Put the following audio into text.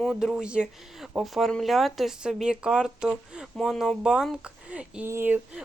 Друзі, оформляйте собі карту Монобанк і.